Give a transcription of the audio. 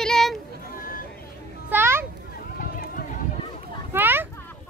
Bilhin? Saan? Ha?